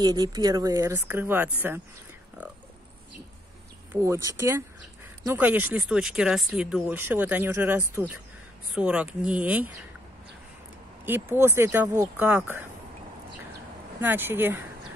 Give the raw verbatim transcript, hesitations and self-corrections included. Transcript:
Или первые раскрываться почки. Ну, конечно, листочки росли дольше. Вот они уже растут сорок дней. И после того, как начали